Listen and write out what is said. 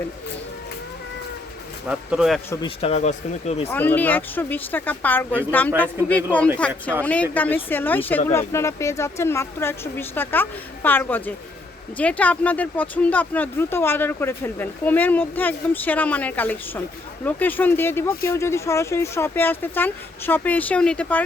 মাত্র 120 টাকা গজ, কিন্তু কেউ মিস করবেন অনলি না। 120 টাকা পার গজ। দামটা রেগুলার প্রাইস কিন্তু এগুলো খুবই কম অনেক, 180 থাকছে, অনেক থেকে দামে সেল হয়, সেগুলো 200 টাকা এগুলো। আপনারা পেয়ে যাচ্ছেন মাত্র 120 টাকা পার গজে। যেটা আপনাদের পছন্দ আপনারা দ্রুত অর্ডার করে ফেলবেন। কমের মধ্যে একদম সেরা মানের কালেকশন। লোকেশন দিয়ে দিব, কেউ যদি সরাসরি শপে আসতে চান শপে এসেও নিতে পারেন।